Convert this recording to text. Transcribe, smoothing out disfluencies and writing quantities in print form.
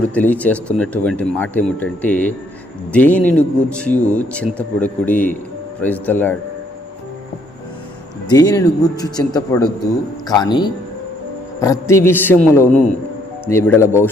తెలియచేస్తున్నటువంటి మాట ఏమిటంటే, దేనిని గూర్చి చింతపడకుడి. Praise the Lord. దేనిని గూర్చి చింతపడొద్దు, కానీ ప్రతి విషయములోనూ నీ బిడ్డల భవిష్యత్తు.